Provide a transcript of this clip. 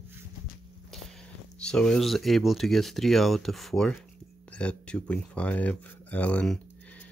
So I was able to get 3 out of 4, that 2.5 Allen.